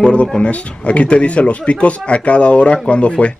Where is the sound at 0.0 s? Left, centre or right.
Left.